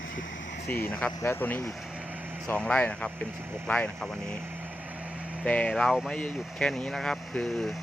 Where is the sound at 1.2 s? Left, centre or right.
Left.